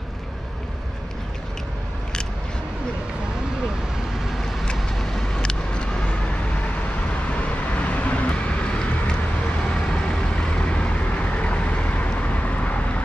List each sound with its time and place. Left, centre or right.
5.3 s vehicle: left
7.2 s vehicle: left
10.3 s vehicle: left